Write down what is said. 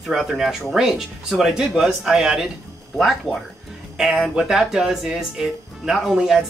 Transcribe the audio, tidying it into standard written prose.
throughout their natural range. So what I did was I added black water. And what that does is it not only adds